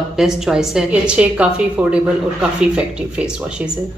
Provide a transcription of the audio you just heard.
Best choice है। ये अच्छे, काफ़ी अफोर्डेबल और काफ़ी effective face washes है।